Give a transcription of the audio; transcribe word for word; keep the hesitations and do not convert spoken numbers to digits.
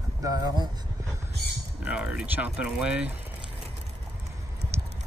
Die off. They're already chomping away.